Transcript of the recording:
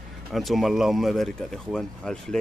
أنتم اللهم بارك الاخوان. الفلي.